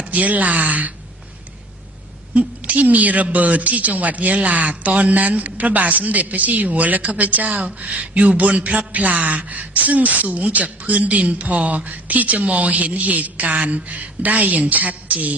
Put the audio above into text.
ยะลา ที่มีระเบิดที่จังหวัดยะลา ตอนนั้นพระบาทสมเด็จพระเจ้าอยู่หัวและข้าพเจ้าอยู่บนพระพลา ซึ่งสูงจากพื้นดินพอที่จะมองเห็นเหตุการณ์ได้อย่างชัดเจน